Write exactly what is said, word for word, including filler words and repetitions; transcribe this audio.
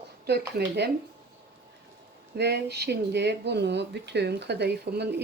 Dökmedim. Ve şimdi bunu bütün kadayıfımın